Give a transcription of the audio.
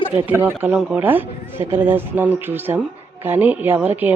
ప్రతి ఒక్కరం కూడా శిఖర దర్శనాన్ని చూసాం. కానీ ఎవరికి.